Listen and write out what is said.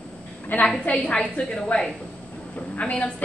And I can tell you how you took it away. I mean, I'm